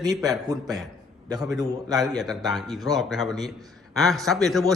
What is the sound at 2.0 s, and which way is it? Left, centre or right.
A man's voice, centre.